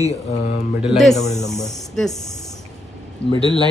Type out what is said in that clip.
Middle line terminal number. This. Middle line.